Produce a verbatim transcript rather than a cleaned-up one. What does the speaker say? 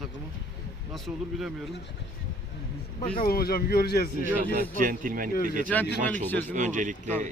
Takımı. Nasıl olur bilemiyorum. Bakalım hocam, göreceğiz. İnşallah centilmenlikle Göreceğiz. geçen bir maç olur. Centilmenlik içerisinde olur. Öncelikle Tabii.